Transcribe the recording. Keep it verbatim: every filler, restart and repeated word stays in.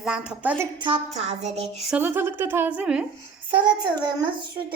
Topladık, taptaze. Salatalık da taze mi? Salatalığımız şurada.